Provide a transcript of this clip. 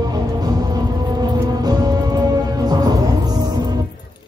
Soos this.